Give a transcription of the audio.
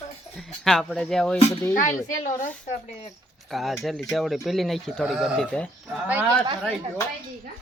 આપણે જ્યાં હોય બધું ઈ જ હોય. કાલ સેલો રસ આપણે. હા, છેલ્લી સેવડી પેલી નાખી થોડીક હતી તે. હા, સરાઈ ગયો.